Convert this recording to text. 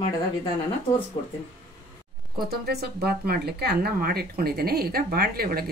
ಮಾಡೋದ ವಿಧಾನನ ತೋರಿಸ್ಕೊಡ್ತೀನಿ. ಕೊತ್ತಂಬರಿ ಸೊಪ್ಪು ಬಾತ್ ಮಾಡಲಿಕ್ಕೆ ಅನ್ನ ಮಾಡಿಟ್ಕೊಂಡಿದ್ದೀನಿ. ಈಗ ಬಾಣಲಿ ಒಳಗೆ.